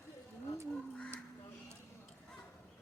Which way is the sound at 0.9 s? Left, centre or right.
Centre.